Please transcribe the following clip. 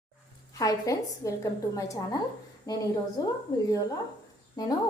Hi friends, welcome to my channel. నేను ఈరోజు వీడియోలో నేను